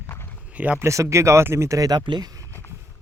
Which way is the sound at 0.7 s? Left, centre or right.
Right.